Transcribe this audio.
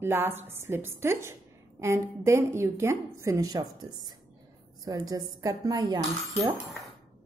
Last slip stitch, and then you can finish off this. So I'll just cut my yarn here.